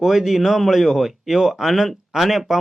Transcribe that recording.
કોઈ દી ન મળ્યો હોય એવો આનંદ આને.